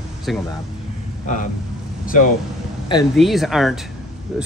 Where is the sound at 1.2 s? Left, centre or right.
Left.